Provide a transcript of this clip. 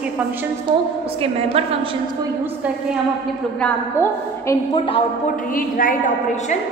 Functions को, उसके member functions को यूज़ करके हम अपने प्रोग्राम को input output read write operation।